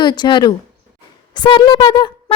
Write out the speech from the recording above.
వచ్చారు. సర్లే పద.